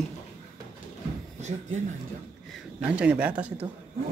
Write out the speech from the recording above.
Buset, dia nanjak. Nanjak nyampe atas itu.